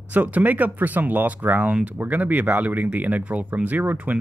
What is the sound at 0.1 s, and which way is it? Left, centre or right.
Speech, right.